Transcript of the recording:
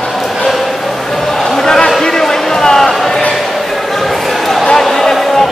大家企定位置啦。大家企定位。